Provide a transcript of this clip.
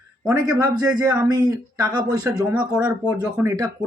অনেকে ভাবছে যে আমি টাকা পয়সা জমা করার পর যখন এটা।